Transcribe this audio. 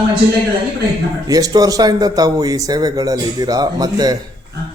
ನಮ್ಮ ಜಿಲ್ಲೆಗಳಲ್ಲಿ ಪ್ರಯತ್ನ ಪಡ್ತೀವಿ. ಎಷ್ಟು ವರ್ಷದಿಂದ ತಾವು ಈ ಸೇವೆಗಳಲ್ಲಿ ಇದ್ದೀರಾ ಮತ್ತೆ?